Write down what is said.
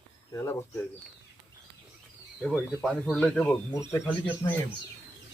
त्याला बघतोय ते. हे बघ, इथे पाणी सोडलंय ते बघ, मूर्त खालीच येत नाही.